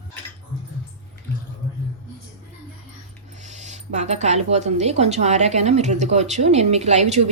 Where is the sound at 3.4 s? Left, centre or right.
Right.